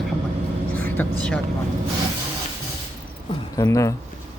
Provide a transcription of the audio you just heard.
한번 살짝 취하기만. 됐네.